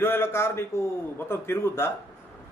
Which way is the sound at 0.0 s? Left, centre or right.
Left.